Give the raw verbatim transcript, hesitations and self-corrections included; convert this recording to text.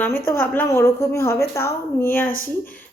আমি তো ভাবলাম ওরকমই হবে, তাও নিয়ে আসি।